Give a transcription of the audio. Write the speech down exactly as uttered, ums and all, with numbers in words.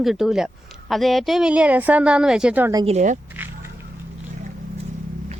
കിട്ടൂല. അത് ഏറ്റവും വലിയ രസം എന്താണെന്ന് വെച്ചിട്ടുണ്ടെങ്കിൽ.